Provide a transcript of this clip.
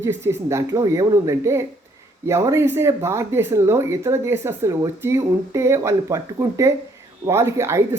చేసిన దాంట్లో ఏమనుందంటే, ఎవరైనా సరే భారతదేశంలో ఇతర దేశస్తులు వచ్చి ఉంటే వాళ్ళు పట్టుకుంటే వాళ్ళకి 5